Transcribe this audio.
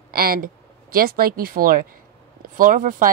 And just like before, 4 over 5.